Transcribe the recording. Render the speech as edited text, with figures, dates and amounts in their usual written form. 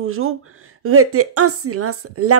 Toujou rete an silans.